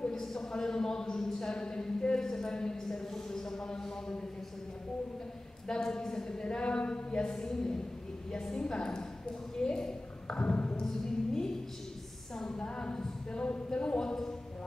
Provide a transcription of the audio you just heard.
Eles estão falando mal do Judiciário o tempo inteiro, você vai no Ministério Público, eles estão falando mal da Defensoria Pública, da Polícia Federal, e assim vem, e assim vai. Porque os limites são dados pelo outro, pela